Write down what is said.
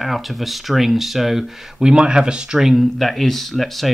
Out of a string. So we might have a string that is, let's say,